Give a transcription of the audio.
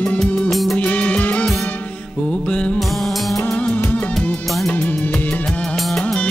ඔබ මා උපන් වෙලාවේ.